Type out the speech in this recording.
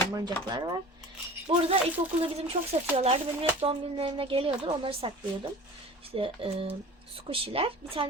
Oyuncaklar var. Burada ilkokulda bizim çok satıyorlardı. Benim hep doğum günlerime geliyordu. Onları saklıyordum. İşte squishy'ler. Bir tane.